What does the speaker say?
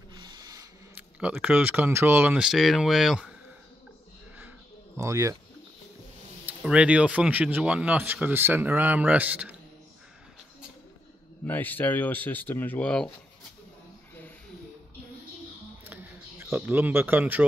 Got the cruise control on the steering wheel. All your radio functions and whatnot. It's got a centre armrest. Nice stereo system as well. It's got lumbar control.